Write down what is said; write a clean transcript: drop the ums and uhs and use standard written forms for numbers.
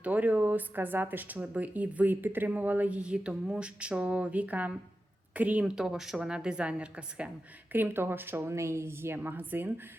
Сказати, щоб і ви підтримували її, тому що Віка, крім того, що вона дизайнерка схем, крім того, що у неї є магазин,